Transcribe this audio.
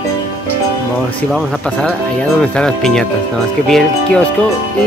Ahora sí vamos a pasar allá donde están las piñatas. Nada más que vi el kiosco y